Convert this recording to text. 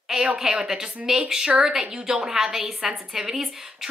A-okay with it. Just make sure that you don't have any sensitivities.